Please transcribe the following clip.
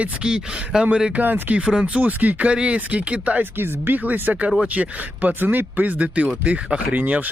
Німецький, американський, французький, корейський, китайський збіглися, короче, пацани, пиздити отих охреневших.